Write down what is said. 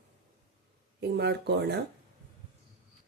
ಹಿಂಗೆ ಮಾಡ್ಕೋಣ.